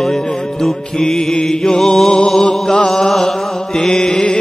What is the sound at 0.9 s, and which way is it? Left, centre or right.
Mantra, left.